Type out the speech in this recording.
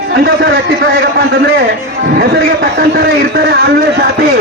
ಸಂತೋಷ ವ್ಯಕ್ತಿತ್ವ ಹೇಗಪ್ಪ ಅಂತಂದ್ರೆ, ಹೆಸರಿಗೆ ತಕ್ಕಂತಾರೆ ಇರ್ತಾರೆ, ಆಲ್ವೇಸ್ ಹ್ಯಾಪಿ.